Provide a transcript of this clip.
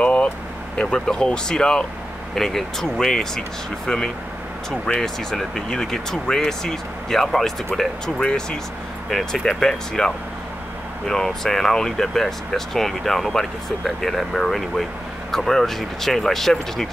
And rip the whole seat out and then get two red seats, you feel me? Two red seats in the bit. Either get two red seats, yeah, I'll probably stick with that. Two red seats and then take that back seat out. You know what I'm saying? I don't need that back seat. That's slowing me down. Nobody can fit back there in that mirror anyway. Camaro just need to change. Like Chevy just need to